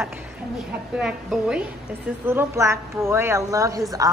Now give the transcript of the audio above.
And we have Black Boy. This is little black boy. I love his